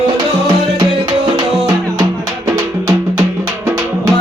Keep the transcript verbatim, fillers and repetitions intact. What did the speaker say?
బోలో జై బోలో.